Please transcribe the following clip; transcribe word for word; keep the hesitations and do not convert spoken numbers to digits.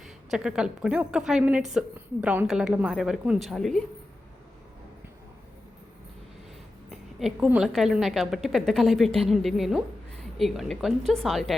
చక్కగా కలుపుకొని ఒక five minutes brown కలర్లో మారే వరకు ఉంచాలి. ఎక్కువ ములక్కాయలు ఉన్నాయి కాబట్టి పెద్ద కళాయి పెట్టానండి నేను. ఇగోండి కొంచెం సాల్ట్.